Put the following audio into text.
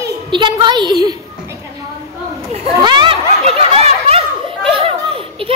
Ikan koi. Ikan lontong. Hah? Ikan apa? Ikan.